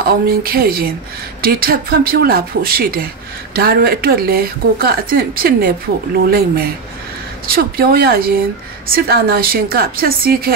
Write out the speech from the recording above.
အောင်မြင်ခဲ့ရင် ဒီထက်ဖွံ့ဖြိုးလာဖို့ရှိတယ်။ ဒါတွေအတွက်လည်း ကိုယ်ကအသင့်ဖြစ်နေဖို့လိုလိမ့်မယ်။ ချုပ်ပြောရရင် စစ်အာဏာရှင်ကဖျက်ဆီးခဲ့